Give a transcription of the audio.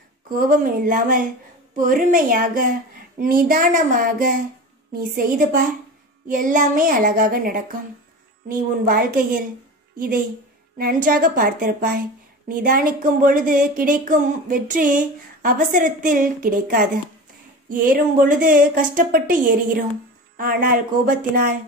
கோபம் இல்லாமல் பொறுமையாக நிதானமாக நீ செய்து பார், எல்லாமே அழகாக நடக்கும். நீ உன் வாழ்க்கையில் இதை நன்றாக பார்த்திருப்பாய். நிதானிக்கும் பொழுது கிடைக்கும் வெற்றி அவசரத்தில் கிடைக்காது. ஏறும் பொழுது கஷ்டப்பட்டு ஏறுகிறோம், ஆனால் கோபத்தினால்.